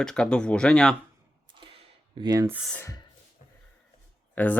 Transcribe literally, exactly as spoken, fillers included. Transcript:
Do włożenia, więc.